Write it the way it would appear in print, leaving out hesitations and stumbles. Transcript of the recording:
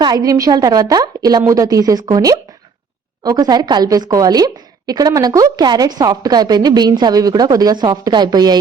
5 నిమిషాల తర్వాత ఇలా మూత తీసేసుకొని ఒకసారి కలిపేసుకోవాలి. ఇక్కడ మనకు క్యారెట్ సాఫ్ట్గా అయిపోయింది, బీన్స్ అవి ఇవి కూడా కొద్దిగా సాఫ్ట్గా అయిపోయాయి.